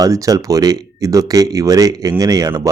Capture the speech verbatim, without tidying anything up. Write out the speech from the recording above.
ബാധിച്ചാൽ പോരെ? ഇതൊക്കെ ഇവരെ എങ്ങനെയാണ്?